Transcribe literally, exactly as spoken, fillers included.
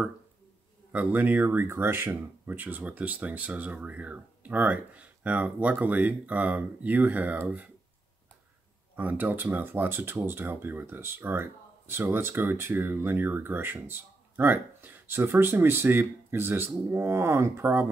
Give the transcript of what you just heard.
A linear regression, which is what this thing says over here. All right, now luckily um, you have on DeltaMath lots of tools to help you with this. All right, so let's go to linear regressions. All right, so the first thing we see is this long problem.